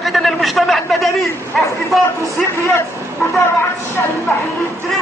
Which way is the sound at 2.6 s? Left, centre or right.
Left.